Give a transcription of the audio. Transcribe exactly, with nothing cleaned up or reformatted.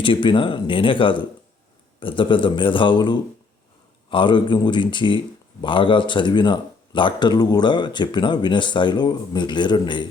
చెప్పినా నేనే కాదు, పెద్ద పెద్ద మేధావులు, ఆరోగ్యం గురించి బాగా చదివిన డాక్టర్లు కూడా చెప్పినా వినే స్థాయిలో మీరు లేరండి.